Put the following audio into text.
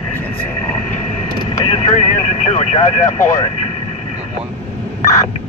Can't see them all. Engine 3 to engine 2, charge that 4 inch. Got one.